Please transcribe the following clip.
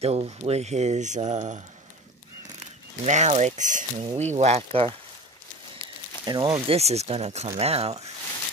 With his mallets and weed whacker, and all this is gonna come out.